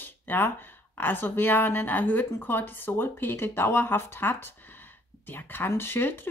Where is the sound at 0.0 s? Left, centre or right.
Left.